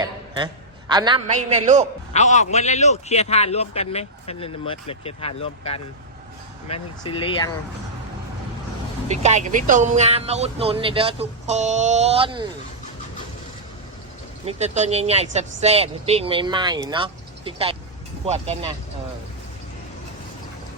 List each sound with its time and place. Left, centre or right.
0.0 s a man's voice: centre
2.1 s a man's voice: left
9.0 s speech: right
14.4 s speech: right